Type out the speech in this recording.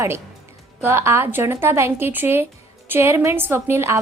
क आ जनता बँकेचे चेअरमॅन स्वप्नील.